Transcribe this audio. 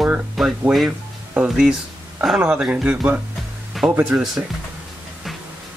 Like wave of these. I don't know how they're gonna do it, but I hope it's really sick.